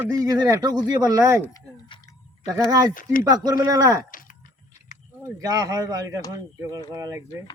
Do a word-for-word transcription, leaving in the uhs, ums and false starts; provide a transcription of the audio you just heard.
দিয়ে গেছেন, একটা খুঁজিয়ে পান নাই। তা কাকা, আজ কি পাক করবেন না? যা হয় বাড়িতে এখন জোগাড় করা লাগবে।